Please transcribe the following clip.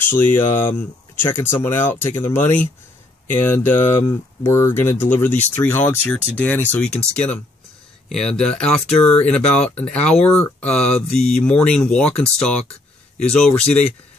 Actually checking someone out, taking their money, and we're going to deliver these three hogs here to Danny so he can skin them. And after, in about an hour, the morning walk and stalk is over. See,